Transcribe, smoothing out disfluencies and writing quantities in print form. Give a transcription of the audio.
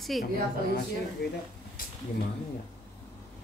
Dia Nasi beda. Gimana ya?